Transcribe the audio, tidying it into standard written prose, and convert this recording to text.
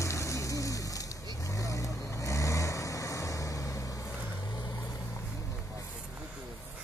(no speech)